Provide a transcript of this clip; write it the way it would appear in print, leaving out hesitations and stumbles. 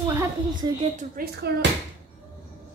What happens to get the race car?